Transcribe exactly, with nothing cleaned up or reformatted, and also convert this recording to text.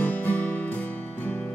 (no speech)